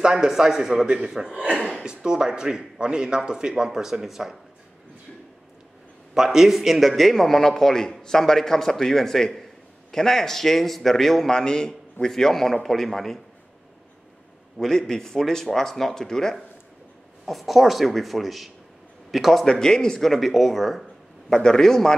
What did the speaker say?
Time the size is a little bit different. It's 2 by 3, only enough to fit one person inside. But if in the game of Monopoly, somebody comes up to you and say, "Can I exchange the real money with your Monopoly money?" Will it be foolish for us not to do that? Of course it will be foolish. Because the game is going to be over, but the real money